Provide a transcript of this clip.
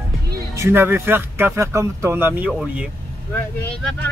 Tu n'avais qu'à faire comme ton ami Ollier. Ouais, mais va par